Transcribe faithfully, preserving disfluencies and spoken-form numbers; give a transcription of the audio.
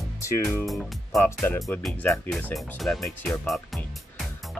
two pops that it would be exactly the same. So that makes your pop unique.